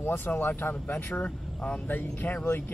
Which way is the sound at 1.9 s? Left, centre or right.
Left.